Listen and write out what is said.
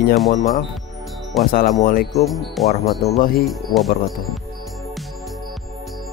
Mohon maaf. Wassalamualaikum warahmatullahi wabarakatuh.